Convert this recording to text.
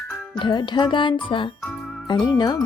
ढ ढगांचा आणि ण.